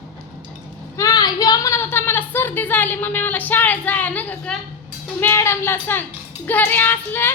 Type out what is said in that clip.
हा, ह्यो म्हणत होता मला सर्दी झाली मम्मी, मला शाळेत जाया ना ग, तू मॅडमला सांग. घरी असलं.